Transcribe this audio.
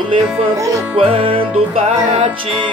Levanto quando bate.